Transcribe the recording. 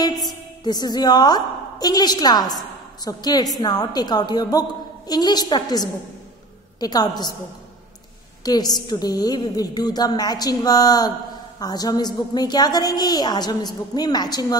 Kids, this is your English class. So kids, now take out your book, English practice book. Take out this book. Kids, today we will do the matching work. आज हम इस book में क्या करेंगे? आज हम इस book में matching work.